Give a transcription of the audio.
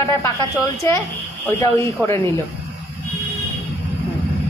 পাকা চলছে, ওইটা ওই করে নিল।